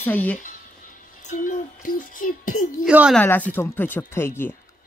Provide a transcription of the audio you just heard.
Ça y est. C'est mon petit Piggy. Oh là là, c'est ton petit Piggy.